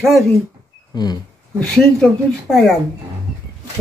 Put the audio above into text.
Sozinho. Os filhos estão tudo espalhados.